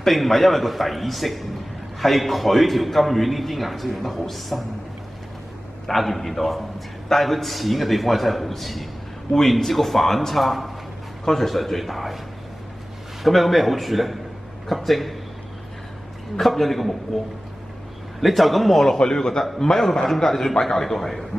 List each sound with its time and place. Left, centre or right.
0.0 s a man's voice: centre
5.9 s a man's voice: centre
13.2 s a man's voice: centre
16.3 s a man's voice: centre
18.2 s a man's voice: centre
18.9 s a man's voice: centre